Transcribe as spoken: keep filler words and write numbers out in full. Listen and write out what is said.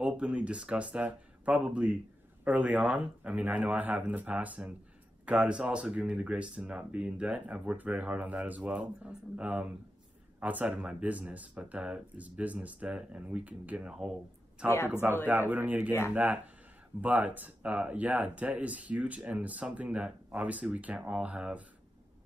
Openly discuss that, probably early on. I mean, I know I have in the past, and God has also given me the grace to not be in debt. I've worked very hard on that as well. That's awesome. Um, outside of my business, but that is business debt, and we can get in a whole topic about Yeah, totally that. We don't need to get Yeah. in that. But uh, yeah, debt is huge and something that obviously we can't all have.